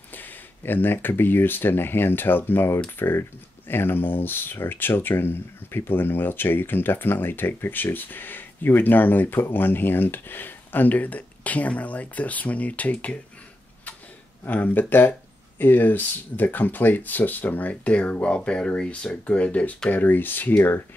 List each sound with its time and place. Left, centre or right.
0.1 s speech: left
14.4 s speech: left